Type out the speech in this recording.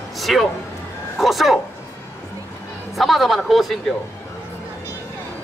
塩、胡椒、さまざまな香辛料。